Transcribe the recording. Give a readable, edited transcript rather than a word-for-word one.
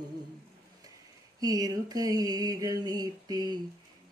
ഇരു കൈകൾ നീട്ടി.